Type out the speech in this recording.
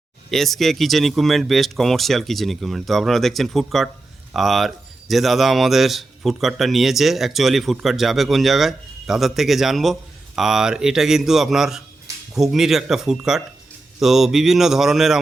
SK kitchen equipment, best commercial kitchen equipment. তো আপনারা দেখছেন ফুডকার্ট, আর যে দাদা আমাদের ফুডকার্টটা নিয়েছে, অ্যাকচুয়ালি ফুডকার্ট যাবে কোন জায়গায় দাদার থেকে জানবো। আর এটা কিন্তু আপনার ঘুগনির একটা ফুডকার্ট। তো বিভিন্ন ধরনের।